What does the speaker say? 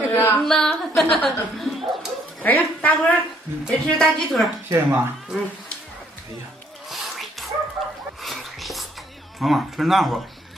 嗯呐。哎呀，大哥，别吃大鸡腿。谢谢妈。嗯。哎呀，妈妈吃暖和。